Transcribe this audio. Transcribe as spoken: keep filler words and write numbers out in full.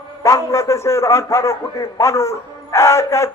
বাংলাদেশের আঠারো কোটি মানুষ এক এক।